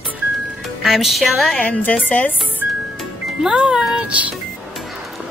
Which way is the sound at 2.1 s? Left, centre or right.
Left.